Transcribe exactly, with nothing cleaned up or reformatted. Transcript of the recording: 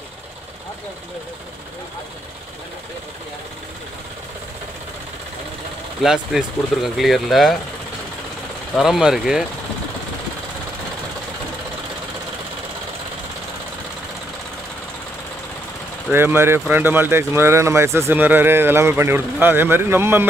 Class piece கொடுத்துருக்கோம் கிளியரில், தரமாக இருக்குது. அதே மாதிரி ஃப்ரண்ட் மல்டெக்ஸ் மிரரு, நம்ம எஸ்எஸ் மிரரு இதெல்லாமே பண்ணி கொடுத்துருக்கோம். அதே மாதிரி நம்ம.